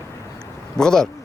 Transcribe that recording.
Bu kadar.